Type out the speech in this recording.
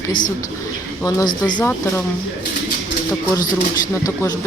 Тут воно з дозатором, також зручно, також.